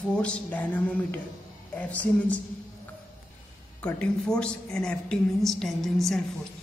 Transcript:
Force dynamometer. FC means cutting force and FT means tangential force.